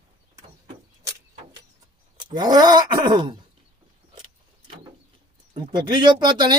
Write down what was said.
Y ahora un poquillo platanito.